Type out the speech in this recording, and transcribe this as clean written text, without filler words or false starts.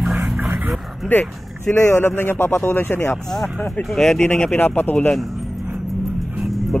Hindi. Si Leo, alam na niya papatulan siya ni Ax. Kaya hindi na niya pinapatulan.